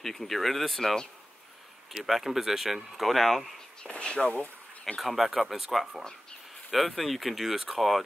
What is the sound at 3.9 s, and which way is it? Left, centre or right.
Speech, left.